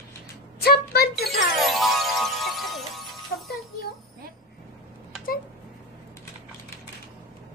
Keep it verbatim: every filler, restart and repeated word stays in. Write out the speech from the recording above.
첫 번째 판! 시작하세요. 저부터 할게요. 네. 짠!